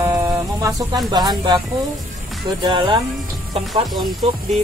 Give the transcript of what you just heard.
Memasukkan bahan baku ke dalam tempat untuk di.